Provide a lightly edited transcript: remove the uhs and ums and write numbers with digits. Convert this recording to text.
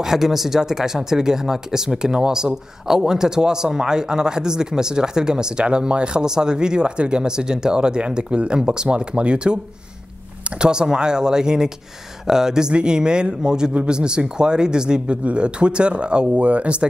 حق مسجاتك عشان تلقى هناك اسمك انه واصل، أو انت تواصل معي، أنا راح ادز لك message، راح تلقى message على ما يخلص هذا الفيديو، راح تلقى message انت already عندك بال inbox مالك مال يوتيوب. تواصل معي الله لا يهينك، دز لي ايميل موجود بال business inquiry، دز لي بالتويتر أو انستغرام.